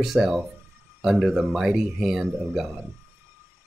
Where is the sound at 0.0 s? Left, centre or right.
Centre.